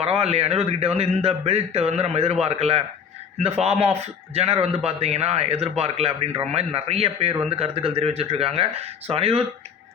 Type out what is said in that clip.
பரவாயில்லையே, அனிருத் கிட்ட வந்து இந்த பெல்ட்டை வந்து நம்ம எதிர்பார்க்கல, இந்த form of genre வந்து பார்த்தீங்கன்னா எதிர்பார்க்கல அப்படின்ற மாதிரி நிறைய பேர் வந்து கருத்துக்கள் தெரிவிச்சிட்ருக்காங்க. ஸோ அனிருத்.